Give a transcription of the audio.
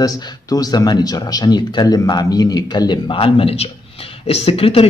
To the manager، عشان يتكلم مع مين؟ يتكلم مع ال manager. السكرتاري.